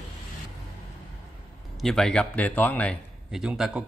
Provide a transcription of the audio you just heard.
Như vậy gặp đề toán này thì chúng ta có.